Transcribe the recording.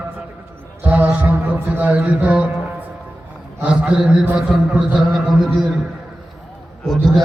4 আসন কর্তৃক আয়োজিত আজকের এই নির্বাচন পরিচালনা কমিটির উদ্যোগে।